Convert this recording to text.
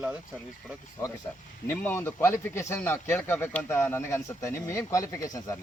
ಅದಕ್ಕೆ ಸರ್ವಿಸ್ ಕೊಡೋಕೆ. Okay sir, ನಿಮ್ಮ ಒಂದು ಕ್ವಾಲಿಫಿಕೇಶನ್ ನಾವು ಕೇಳ್ಕೋಬೇಕು ಅಂತ ನನಗೆ ಅನ್ಸುತ್ತೆ. ನಿಮ್ಮ ಏನು ಕ್ವಾಲಿಫಿಕೇಶನ್ ಸರ್?